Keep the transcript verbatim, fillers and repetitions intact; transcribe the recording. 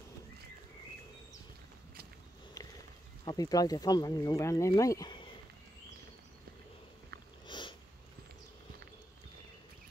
I'll be blowed if I'm running all round there, mate.